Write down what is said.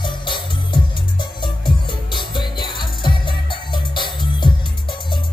Về nhà ăn Tết.